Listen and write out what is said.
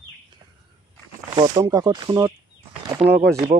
প্ৰথম কাকতখনত আপোনালোকৰ যিবোৰ।